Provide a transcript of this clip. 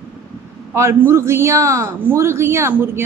और मुर्गियाँ, मुर्गियाँ, मुर्गियाँ।